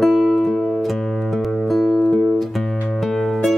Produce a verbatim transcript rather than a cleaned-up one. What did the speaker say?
(no speech)